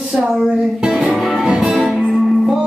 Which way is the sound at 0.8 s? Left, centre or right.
Centre.